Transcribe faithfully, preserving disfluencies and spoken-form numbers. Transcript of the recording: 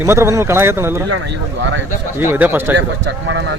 ನಿಮ್ಮ ಹತ್ರ ಬಂದ್ಮೇಲೆ ಕಣ ಆಗೈತಣ್ಣ ಎಲ್ಲರೂ? ಇಲ್ಲ ಅಣ್ಣ, ಈಗ ಒಂದು ವಾರ ಆಯ್ತು. ಈಗ ಇದೇ ಫಸ್ಟ್ ಹಾಕಿರೋ? ಚೆಕ್ ಮಾಡೋಣ.